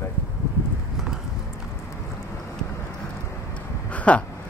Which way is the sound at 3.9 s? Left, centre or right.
Centre.